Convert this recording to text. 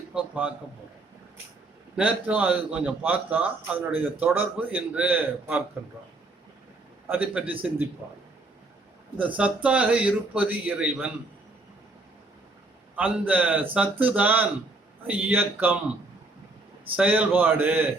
இப்போ பார்க்க போறோம். நேற்றும் அது கொஞ்சம் பார்த்தோம். அதனுடைய தொடர்பு என்று பார்க்கின்றோம். அதை பற்றி சிந்திப்போம். இந்த சத்தாக இருப்பது இறைவன். அந்த சத்து தான் இயக்கம், செயல்பாடு.